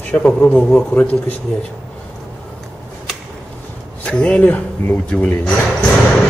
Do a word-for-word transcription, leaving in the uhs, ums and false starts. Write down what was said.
Сейчас попробуем его аккуратненько снять. Сняли. На удивление.